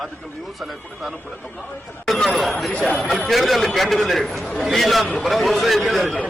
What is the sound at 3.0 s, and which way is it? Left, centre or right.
Speech, centre.